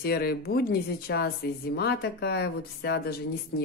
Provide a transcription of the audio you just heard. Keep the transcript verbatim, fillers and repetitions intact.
Серые будни сейчас, и зима такая вот вся, даже не снег.